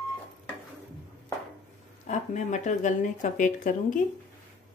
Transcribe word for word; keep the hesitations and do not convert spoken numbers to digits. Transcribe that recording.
अब मैं मटर गलने का वेट करूंगी।